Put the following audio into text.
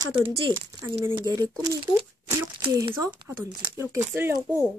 하던지 아니면은 얘를 꾸미고 이렇게 해서 하던지 이렇게 쓰려고.